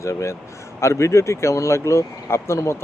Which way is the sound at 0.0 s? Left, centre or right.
Left.